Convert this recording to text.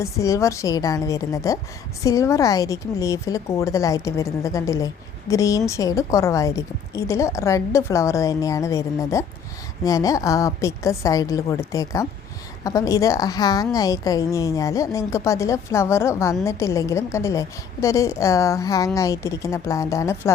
Silver ഷെയ്ഡാണ് വരുന്നത്. Silver ആയിരിക്കും ലീഫിൽ കൂടുതലായിട്ട് വരുന്നത്, കണ്ടില്ലേ? ഗ്രീൻ ഷെയ്ഡ് കുറവായിരിക്കും. ഇതിൽ റെഡ് ഫ്ലവർ തന്നെയാണ് വരുന്നത്. ഞാൻ പിക്ക് സൈഡിൽ കൊടുത്തേക്കാം. അപ്പം ഇത് ഹാങ് ആയി കഴിഞ്ഞ് കഴിഞ്ഞാൽ നിങ്ങൾക്കിപ്പോൾ അതിൽ ഫ്ലവർ വന്നിട്ടില്ലെങ്കിലും കണ്ടില്ലേ, ഇതൊരു ഹാങ് ആയിട്ടിരിക്കുന്ന പ്ലാന്റാണ്.